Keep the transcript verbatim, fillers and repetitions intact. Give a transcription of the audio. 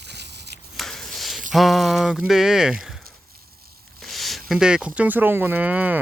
아, 근데 근데 걱정스러운 거는.